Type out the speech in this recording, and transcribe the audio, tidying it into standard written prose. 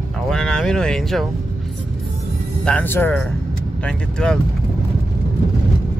Nakuha na namin, oh, ayun siya, oh. Lancer 2012.